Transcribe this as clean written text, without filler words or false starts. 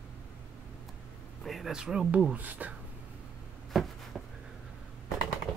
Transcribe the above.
Yeah, that's real boost.